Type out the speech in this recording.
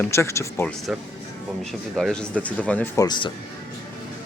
Niemczech czy w Polsce? Bo mi się wydaje, że zdecydowanie w Polsce.